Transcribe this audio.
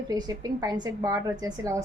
Free shipping. పైన side border వచ్చేసి ఇలా.